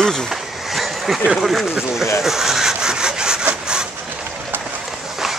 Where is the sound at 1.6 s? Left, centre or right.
Centre.